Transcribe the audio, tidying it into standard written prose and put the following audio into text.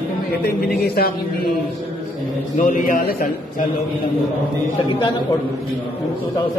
Ito yung binigay sa akin ni Noli Eala sa loob ng sa gitna ng court noong 2000.